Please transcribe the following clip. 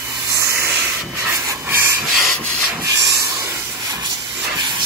(no speech)